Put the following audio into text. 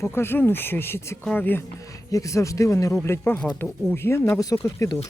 Покажу, ну що ще цікаві, як завжди, вони роблять багато угі на високих підошвах.